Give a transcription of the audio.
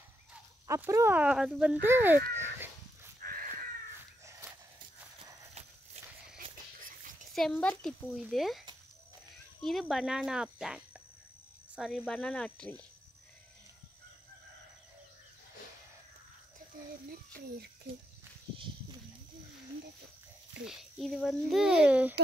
அப்புறம் அது வந்து செம்பருத்தி பூ. இது banana plant, sorry banana tree. என்ன ட்ரீ இருக்கு? இது வந்து.